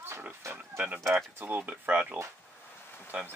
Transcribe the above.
Sort of bend them back. It's a little bit fragile. Sometimes